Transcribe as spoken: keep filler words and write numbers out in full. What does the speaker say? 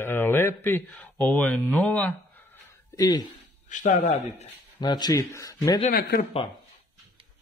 Lepi, ovo je nova i šta radite? Znači, medena krpa.